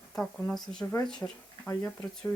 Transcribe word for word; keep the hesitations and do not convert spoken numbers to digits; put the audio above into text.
Так, у нас вже вечір, а я працюю.